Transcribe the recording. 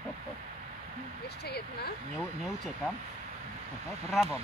Jeszcze jedna. Nie, nie uciekam. Brawo.